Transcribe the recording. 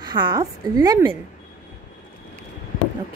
Half lemon.